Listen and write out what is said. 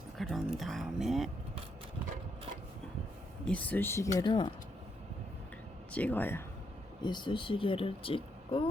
그런 다음에 이쑤시개로 찍어요. 이쑤시개를 찍고.